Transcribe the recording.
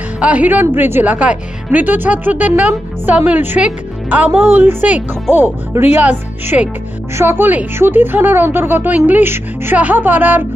Ahiran bridge এলাকায়। মৃত ছাত্রদের নাম সামিল শেখ, আমাউল শেখ ও রিয়াজ শেখ। সকলেই সুতি থানার অন্তর্গত ইংলিশ সাহাপাড়ার।